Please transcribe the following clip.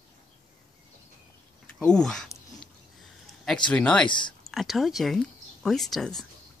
Ooh, actually nice. I told you, oysters.